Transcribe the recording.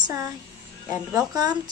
And welcome.